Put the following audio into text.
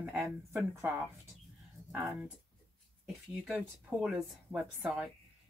Funcraft, and if you go to Paula's website,